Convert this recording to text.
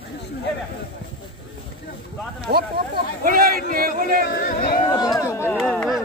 Hop hop hop.